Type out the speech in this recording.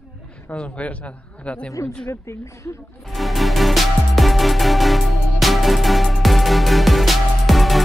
Nós não já tem muitos gatinhos.